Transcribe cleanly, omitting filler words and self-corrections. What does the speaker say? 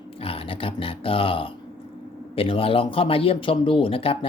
นะครับนะก็ เป็นว่าลองเข้ามาเยี่ยมชมดูนะครับนะ